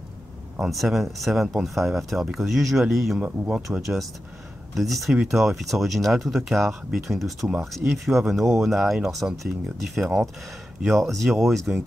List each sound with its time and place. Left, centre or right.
0.7 s speech: centre
3.2 s speech: right
3.6 s speech: centre
5.1 s speech: centre
5.4 s speech: centre
7.8 s speech: right
8.2 s speech: centre